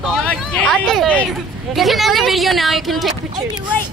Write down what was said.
Ate, You can end the video now. You can take pictures.